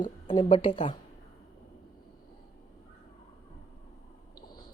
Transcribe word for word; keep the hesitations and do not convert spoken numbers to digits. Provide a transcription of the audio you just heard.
અને બટેકા.